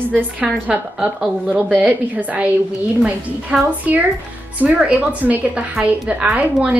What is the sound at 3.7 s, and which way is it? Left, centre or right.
A woman's voice, right.